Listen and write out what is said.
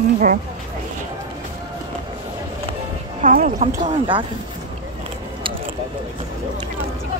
이거 탕후루 3,000원인데 하긴.